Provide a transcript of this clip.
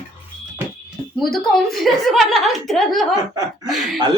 ಮುದು confuse ಮಾಡಾಕ್ತಲ್ಲ.